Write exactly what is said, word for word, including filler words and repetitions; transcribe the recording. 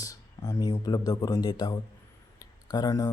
आम्ही उपलब्ध करून देत आहोत, कारण.